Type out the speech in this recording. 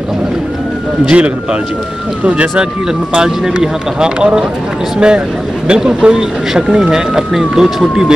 कामना करता हूँ। जी लखनपाल जी, तो जैसा कि लखनपाल जी ने भी यहाँ कहा और इसमें बिल्कुल कोई शक नहीं है, अपनी दो छोटी।